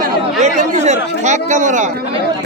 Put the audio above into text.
এ কেন কিসের? থাক কামরা।